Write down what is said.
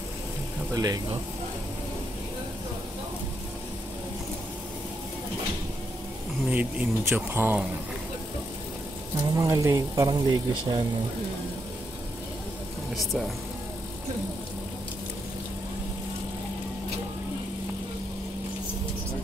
Ito Lego. Made in Japan. Ang mga Lego, parang Lego siya, no? Basta.